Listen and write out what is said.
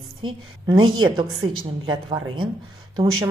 Не є токсичним для тварин, тому що